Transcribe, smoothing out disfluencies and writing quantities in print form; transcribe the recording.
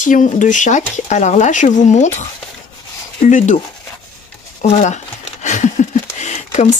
De chaque. Alors là, je vous montre le dos. Voilà. Comme